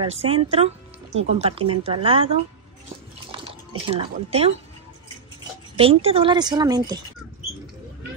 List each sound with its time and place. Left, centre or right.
0.0 s speech: centre
5.8 s a woman's voice: centre